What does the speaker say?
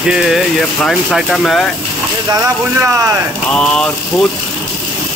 ये prime item है, ये दादा भून रहा है और खुद।